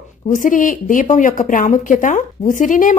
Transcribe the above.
ఉసిరి దీపం యొక్క ప్రాముఖ్యత, ఉసిరినే.